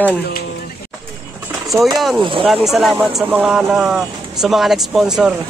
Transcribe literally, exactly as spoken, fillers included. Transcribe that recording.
Yan. So yun, maraming salamat sa mga na sa mga nag-sponsor.